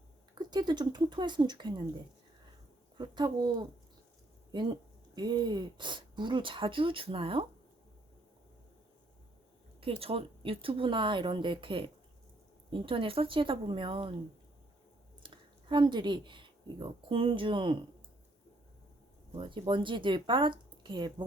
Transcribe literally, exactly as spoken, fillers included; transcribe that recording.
끝에도 좀 통통했으면 좋겠는데. 그렇다고 얘, 얘 물을 자주 주나요? 이렇게 저 유튜브나 이런 데 이렇게 인터넷 서치하다 보면 사람들이 이거 공중 뭐지 먼지들 빨아 이렇게.